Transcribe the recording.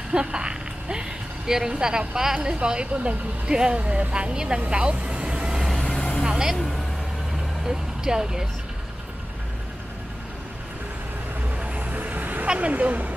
Ya urung sarapan, wis pokoke iku ndang budal, tangi ndang raup. Kalen terus budal, guys. Kan mendung.